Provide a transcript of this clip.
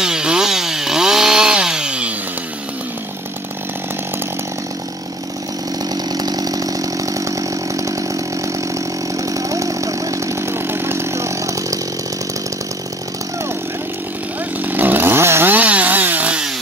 (no speech)